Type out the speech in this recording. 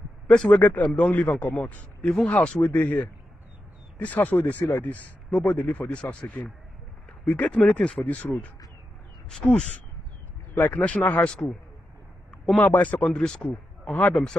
Person wey get am don leave am comot. Even house wey dey here, this house wey dey see like this, nobody dey live for this house again. We get many things for this road. Schools like National High School, Umuagbai Secondary School, Ohabiam.